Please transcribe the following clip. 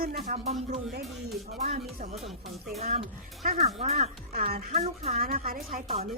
นะคะบำรุงได้ดี เพราะว่ามีส่วนผสมของเซรั่มถ้าหากว่า ท่านลูกค้านะคะได้ใช้ต่อเนื่อง